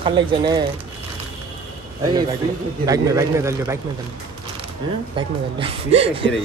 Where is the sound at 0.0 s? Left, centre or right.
Centre.